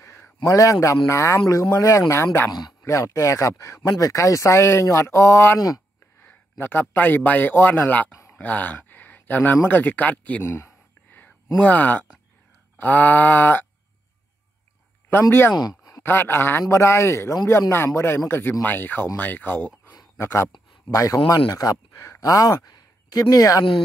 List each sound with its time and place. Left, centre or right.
0.5 s speech: left
6.6 s speech: left
8.1 s a sound: left
8.4 s a sound: left
9.7 s speech: left
10.4 s a man's voice: left
11.6 s speech: left
15.0 s a man's voice: left
20.9 s speech: left
21.9 s a sound: left
22.2 s speech: left
22.7 s a sound: left